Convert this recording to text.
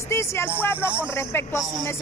Justicia al pueblo con respecto a su necesidad.